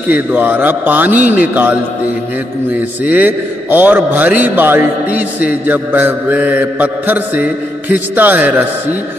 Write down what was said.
के द्वारा पानी निकालते हैं कुएं से, और भरी बाल्टी से जब वह पत्थर से खींचता है रस्सी।